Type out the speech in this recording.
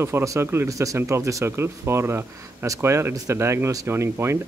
So for a circle, it is the center of the circle. For a square, it is the diagonals joining point.